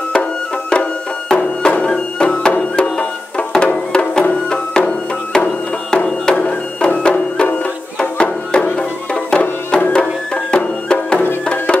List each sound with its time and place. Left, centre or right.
0.1 s music: centre